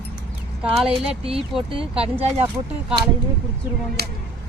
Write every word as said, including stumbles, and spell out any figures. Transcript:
காலையில் டீ போட்டு கடுஞ்சாயா போட்டு காலையிலேயே குடிச்சிருவோங்க.